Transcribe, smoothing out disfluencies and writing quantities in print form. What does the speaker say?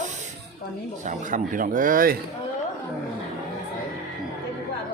สามคำพี่น้องเอ้ย